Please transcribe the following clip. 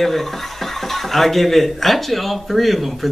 I give it actually all three of them for.